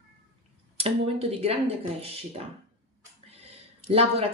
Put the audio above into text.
È un momento di grande crescita lavorativa.